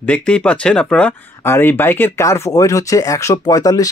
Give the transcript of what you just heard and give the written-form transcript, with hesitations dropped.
দেখতেই পাচ্ছেন আপনারা। আর এই বাইকের কার্ভ ওয়েট হচ্ছে 145।